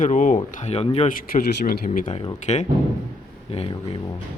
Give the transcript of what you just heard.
다 연결시켜 주시면 됩니다. 이렇게. 예, 여기 뭐.